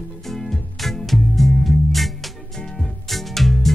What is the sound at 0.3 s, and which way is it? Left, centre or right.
Music, centre.